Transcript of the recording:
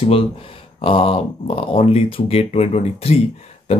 Only through GATE 2023, then.